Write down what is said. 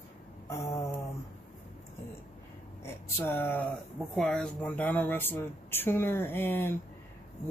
It requires one Dinowrestler tuner and